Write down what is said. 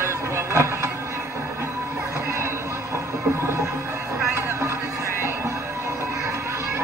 It's probably the oldest ride.